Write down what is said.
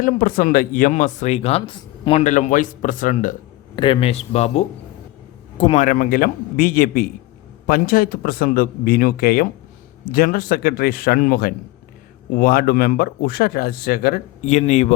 മണ്ഡലം president MS Srikanth, മണ്ഡലം vice president Ramesh Babu, Kumaramangalam BJP panchayat president Binu KM, general secretary Shanmughan, ward member Usha Rajasekharan എന്നിവർ.